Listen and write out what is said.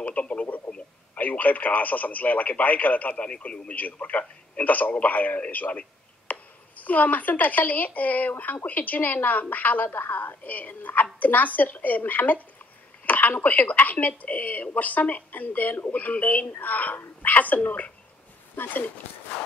Wadanba lagu xukumo ayuu qayb ka ahaa, saasaan isleeyahay. Lakin baahi kaleeta hadda aniga kolley uma jeedo. Marka intaasaan uga baxaya su-aalihi. Waa mahadsantaa, taliye. Waxaan ku xijinaynaa, maxaa la dhahaa, Cabdinaasir Maxamed, waxaana ku xigo Axmed Warsame, and then ugu dambeyn Xasan Nuur. Mahadsanid.